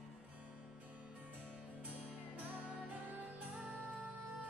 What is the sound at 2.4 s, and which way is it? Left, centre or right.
Music, right.